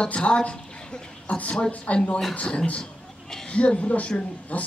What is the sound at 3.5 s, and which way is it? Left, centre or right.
Speech, left.